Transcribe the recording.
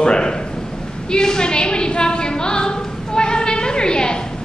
Frank. You use my name when you talk to your mom, but why haven't I met her yet?